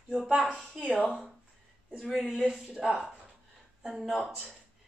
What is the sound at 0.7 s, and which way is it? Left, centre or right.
Speech, right.